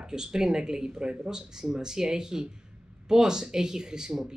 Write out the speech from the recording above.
Κάποιος πριν να εκλεγεί πρόεδρος, σημασία έχει πώς έχει χρησιμοποιήσει.